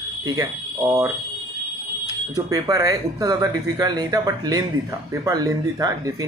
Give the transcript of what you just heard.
ठीक है। और जो पेपर है उतना ज़्यादा डिफिकल्ट नहीं था, बट लेंदी था, पेपर लेंदी था।